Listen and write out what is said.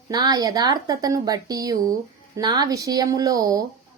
నా యథార్థతను బట్టియు నా విషయములో.